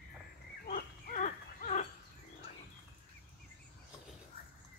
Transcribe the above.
(no speech)